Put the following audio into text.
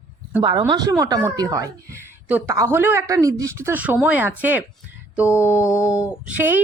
12 মাসই মোটামুটি হয়। তো তাহলেও একটা নির্দিষ্ট তো সময় আছে। তো সেই।